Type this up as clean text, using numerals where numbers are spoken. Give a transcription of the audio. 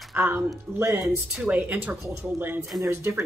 lens to a intercultural lens, and there's different